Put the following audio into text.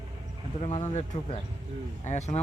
এতটা মাঝে মাঝে ঠুকরায়। আর সময়।